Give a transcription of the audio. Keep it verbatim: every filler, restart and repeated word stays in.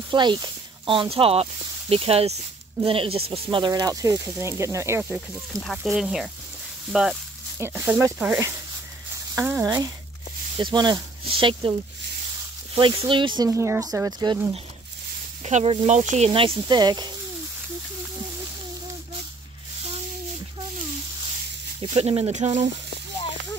Flake on top, because then it just will smother it out too, because it ain't getting no air through because it's compacted in here. But you know, for the most part, I just want to shake the flakes loose in here so it's good and covered and mulchy and nice and thick. You're putting them in the tunnel? Yeah.